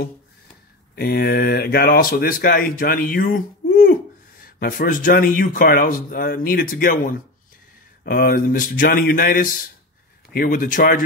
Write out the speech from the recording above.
And I got also this guy, Johnny U. Woo! My first Johnny U card. I needed to get one. Mr. Johnny Unitas here with the Chargers.